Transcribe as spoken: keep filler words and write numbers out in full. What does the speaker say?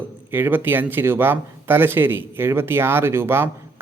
എഴുപത്തിയഞ്ച് രൂപ, തലശ്ശേരി എഴുപത്തിയാറ് രൂപ.